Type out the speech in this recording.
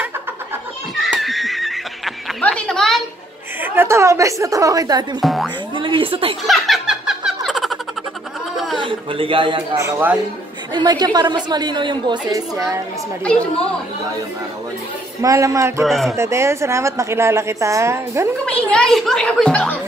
Bati naman! Natawa ko, best. Natawa ko kay daddy mo. Nilagay niya sa tayo. Maligayang kaarawan. Ay, mic yan para mas malinaw yung boses. Yan, mas malinaw. Ayusin mo! Maligayang kaarawan. Mahal na mahal kita, Citadel. Salamat, nakilala kita. Ganun. Huwag ka maingay!